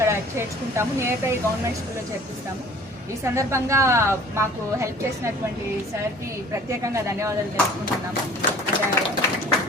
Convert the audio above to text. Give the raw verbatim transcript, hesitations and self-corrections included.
ఇక్కడ చేర్చుకుంటాము. Near by government స్కూల్లో చేర్పిస్తాము. ఈ సందర్భంగా మాకు హెల్ప్ చేసినటువంటి సార్కి ప్రత్యేకంగా ధన్యవాదాలు తెలుపుకుంటున్నాము. అండ్.